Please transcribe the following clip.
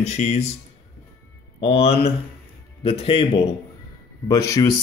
Cheese on the table, but she was